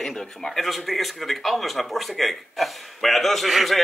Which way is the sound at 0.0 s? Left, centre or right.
Centre.